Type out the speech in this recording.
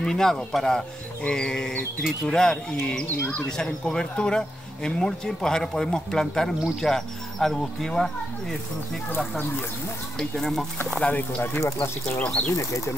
Minado para triturar y utilizar en cobertura, en mulching, pues ahora podemos plantar muchas arbustivas frutícolas también, ¿no? Ahí tenemos la decorativa clásica de los jardines, que ahí tenemos.